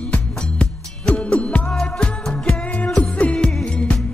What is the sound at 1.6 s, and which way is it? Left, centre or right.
Music, centre.